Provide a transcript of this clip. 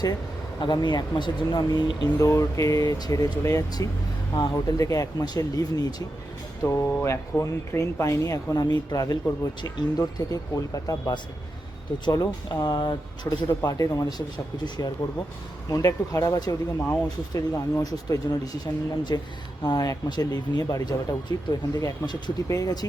আগামী এক মাসের জন্য আমি ইন্দোরকে ছেড়ে চলে যাচ্ছি। হোটেল থেকে এক মাসের লিভ নিয়েছি। তো এখন ট্রেন পাইনি, এখন আমি ট্রাভেল করবো হচ্ছে ইন্দোর থেকে কলকাতা বাসে। তো চলো, ছোটো ছোটো পার্টে তোমাদের সাথে সব কিছু শেয়ার করবো। মনটা একটু খারাপ আছে, ওদিকে মাও অসুস্থ, এদিকে আমিও অসুস্থ, এর জন্য ডিসিশান নিলাম যে এক মাসের লিভ নিয়ে বাড়ি যাওয়াটা উচিত। তো এখান থেকে এক মাসের ছুটি পেয়ে গেছি।